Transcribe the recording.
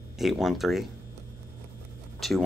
813-2.